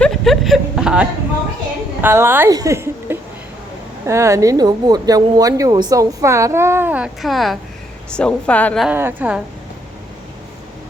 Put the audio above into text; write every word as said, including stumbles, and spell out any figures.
มองไม่เห็น อะไร อ่านี่หนูบุตรยังม้วนอยู่ทรงฟาร่าค่ะ ทรงฟาร่าค่ะ